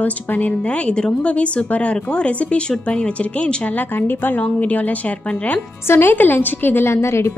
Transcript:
Roast பண்ணியிருந்தேன். இது ரொம்பவே சூப்பராக இருக்கும். ரெசிபி ஷூட் பண்ணி வச்சுருக்கேன். இன்ஷால்லா கண்டிப்பாக லாங் வீடியோவில் ஷேர் பண்ணுறேன். ஸோ நேற்று லஞ்சுக்கு இதெல்லாம் தான் ரெடி.